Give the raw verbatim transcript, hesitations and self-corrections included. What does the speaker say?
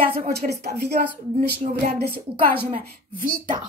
Já jsem Očkarista, vítám vás u dnešního videa, kde si ukážeme výtah.